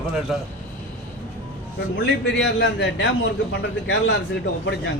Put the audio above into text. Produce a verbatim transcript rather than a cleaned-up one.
டெஃபினட்டாக. சார், முல்லை பெரியாறில் அந்த dam work பண்ணுறதுக்கு கேரளா அரசுகிட்ட ஒப்படைச்சாங்க.